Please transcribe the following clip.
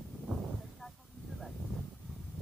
Maybe not talking too much.